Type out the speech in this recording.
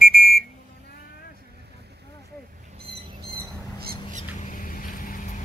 Endingmu Nona sangat cantik Nona.